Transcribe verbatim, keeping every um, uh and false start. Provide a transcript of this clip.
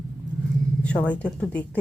সবাই তো একটু দেখতে।